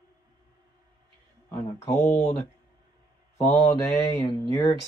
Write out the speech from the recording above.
On a cold fall day in New York.